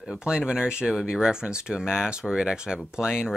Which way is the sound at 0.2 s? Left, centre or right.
Centre.